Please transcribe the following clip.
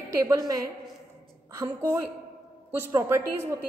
Table में हमको कुछ प्रॉपर्टीज़ होती।